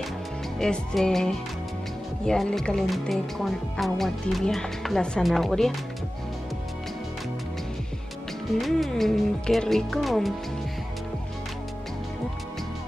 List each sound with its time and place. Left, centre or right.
0.6 s speech: centre
8.5 s speech: centre